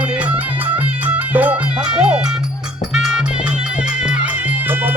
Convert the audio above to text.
นี้ ดุทั้งคู่ ผมว่า